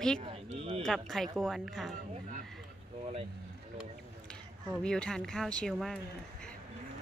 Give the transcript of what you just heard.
พริก กับไข่กวนค่ะ โหวิวทานข้าวชิลมากค่ะ